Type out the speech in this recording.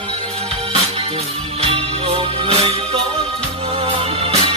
Tình mình ôm lấy tổn thương.